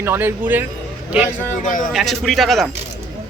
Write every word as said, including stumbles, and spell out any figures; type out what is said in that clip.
নলের গুড়ের কেক একশো কুড়ি টাকা দাম।